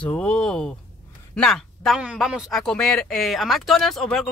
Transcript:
So, nah, vamos a comer a McDonald's o Burger.